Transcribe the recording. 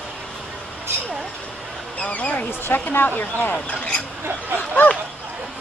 Oh, there, he's checking out your head.